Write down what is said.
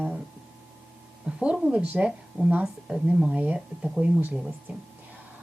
Формули вже у нас немає такої можливості.